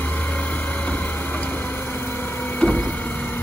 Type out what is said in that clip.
(no speech)